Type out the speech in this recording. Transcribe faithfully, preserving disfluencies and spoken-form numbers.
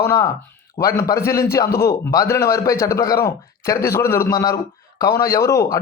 కావున వాటిని పరిశీలించి అందుకు బాధ్యులైన వారిపై చట్ట ప్రకారం చర్య తీసుకోవడం జరుగుతుందన్నారు. కావున ఎవరు.